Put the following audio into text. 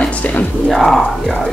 Nightstand. Yeah.